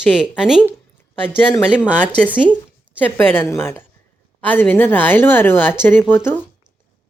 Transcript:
అని పద్యాన్ని మళ్ళీ మార్చేసి చెప్పాడనమాట. అది విన్న రాయలవారు ఆశ్చర్యపోతూ,